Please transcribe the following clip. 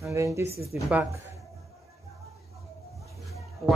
And then this is the back.